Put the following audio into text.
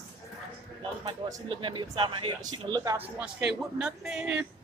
Love my daughter. She looking at me upside my head, but she can look out she wants. She can't whoop nothing.